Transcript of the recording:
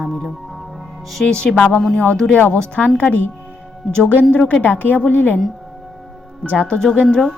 নামিল। শ্রী শ্রী বাবামণি অদূরে অবস্থানকারী যোগেন্দ্রকে ডাকিয়া বলিলেন, যা তো যোগেন্দ্র,